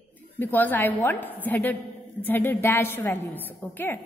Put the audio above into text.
Because I want Z dash values. Okay.